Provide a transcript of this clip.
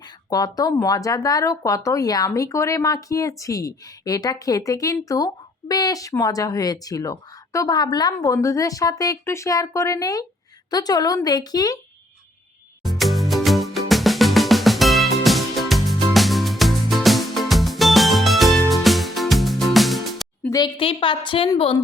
কত মজাদার ও কত ইয়ামি করে মাখিয়েছি। এটা খেতে কিন্তু বেশ মজা হয়েছিল। তো ভাবলাম বন্ধুদের সাথে একটু শেয়ার করে নেই। তো চলুন দেখি। দেখতেই পাচ্ছেন বন্ধু।